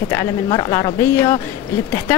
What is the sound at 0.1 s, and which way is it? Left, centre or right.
Speech, centre.